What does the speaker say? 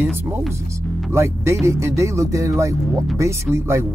Against Moses. Like they did, and they looked at it like basically like,